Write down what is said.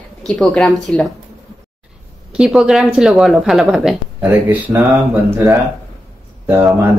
কি প্রোগ্রাম ছিল, কি প্রোগ্রাম ছিল বলো ভালোভাবে। হরে কৃষ্ণ বন্ধুরা, তো আমাদের।